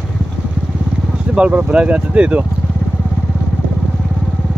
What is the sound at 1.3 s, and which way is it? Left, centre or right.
Speech, centre.